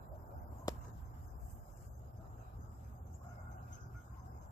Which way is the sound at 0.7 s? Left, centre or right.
Centre.